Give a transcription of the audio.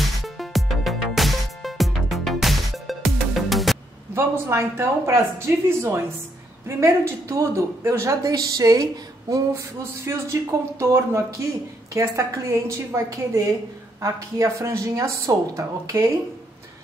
Vamos lá então para as divisões. Primeiro de tudo, eu já deixei os fios de contorno aqui, que esta cliente vai querer aqui a franjinha solta, ok?